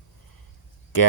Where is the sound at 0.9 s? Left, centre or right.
Left.